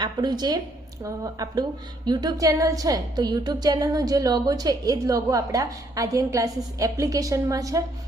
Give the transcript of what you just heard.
આપણું YouTube channel છે, તો યુટ્યુબ ચેનલનો જે લોગો છે એ જ લોગો આપણા આધ્યયન ક્લાસીસ એપ્લિકેશનમાં છે.